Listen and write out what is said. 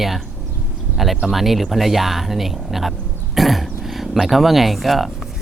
ย อะไรประมาณนี้หรือภรรยานั่นเองนะครับ หมายความว่าไงก็